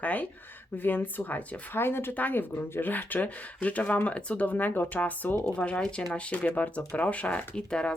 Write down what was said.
Więc słuchajcie, fajne czytanie w gruncie rzeczy. Życzę Wam cudownego czasu. Uważajcie na siebie bardzo proszę. I teraz